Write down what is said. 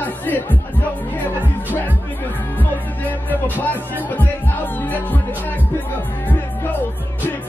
Shit, I don't care about these rap niggas. Most of them never buy shit, but they out here trying to act bigger. Big goals, big.